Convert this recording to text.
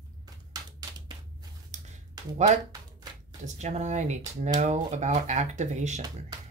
What does Gemini need to know about activation?